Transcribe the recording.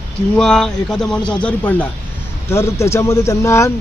किंवा एखादा माणूस आजारी पडला तर त्याच्यामध्ये त्यांना.